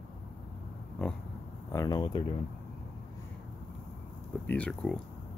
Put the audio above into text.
Oh, I don't know what they're doing. But bees are cool.